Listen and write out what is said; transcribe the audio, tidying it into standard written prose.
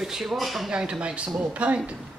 Switch you off, I'm going to make some more paint.